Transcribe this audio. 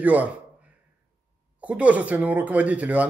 Ее художественному руководителю.